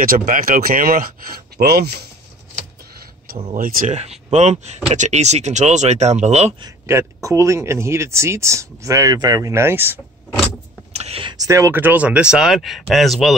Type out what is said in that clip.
Got your backup camera. Boom. Turn the lights here. Boom. Got your AC controls right down below. Got cooling and heated seats. Very, very nice. Steering wheel controls on this side as well.